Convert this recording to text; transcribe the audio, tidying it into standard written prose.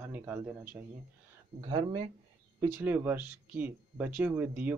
निकाल देना चाहिए। घर में पिछले वर्ष की बचे हुए दिए।